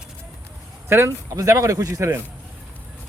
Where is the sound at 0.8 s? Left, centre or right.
Right.